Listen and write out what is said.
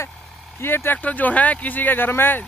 कि ये ट्रैक्टर जो है किसी के घर में।